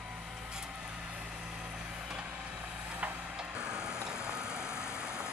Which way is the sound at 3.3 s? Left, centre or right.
Centre.